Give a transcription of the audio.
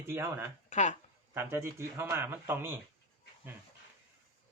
ติเฮานะ ค่ะ ตามสถิติเฮามามันต้องมี